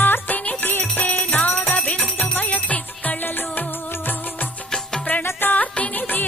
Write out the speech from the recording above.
ఆర్తిని తీర్చే నాద బిందుమయ చిత్కళలు, ప్రణతార్తిని.